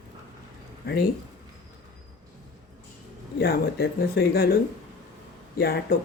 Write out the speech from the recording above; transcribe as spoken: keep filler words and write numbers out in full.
आणि या मोत्यातनं सुई घालून या टोप.